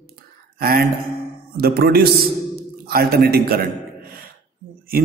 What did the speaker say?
and the produce alternating current. In